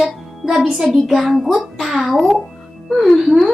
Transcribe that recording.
Gak bisa diganggu tahu.